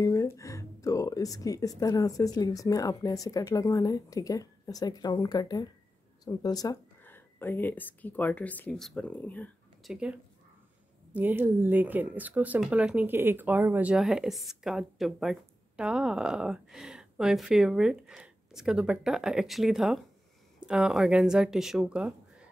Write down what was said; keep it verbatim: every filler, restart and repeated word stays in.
में। तो इसकी इस तरह से स्लीव्स में आपने ऐसे कट लगवाना है, ठीक है। ऐसा एक राउंड कट है सिंपल सा, और ये इसकी क्वार्टर स्लीव्स बन गई हैं, ठीक है। ये है, लेकिन इसको सिंपल रखने की एक और वजह है, इसका दुपट्टा, my favourite. इसका दुपट्टा एक्चुअली था ऑर्गेन्जा टिश्यू का।